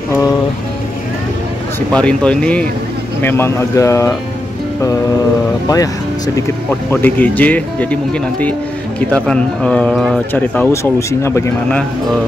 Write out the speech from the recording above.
Si Parinto ini memang agak apa ya, sedikit ODGJ. Jadi mungkin nanti kita akan cari tahu solusinya bagaimana.